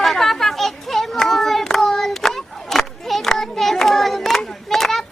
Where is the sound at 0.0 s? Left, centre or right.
Centre.